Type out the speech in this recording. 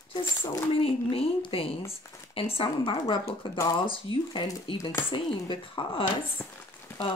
Just so many mean things. And some of my replica dolls you hadn't even seen because